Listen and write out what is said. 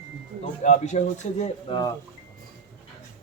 তো বিষয় হচ্ছে যে।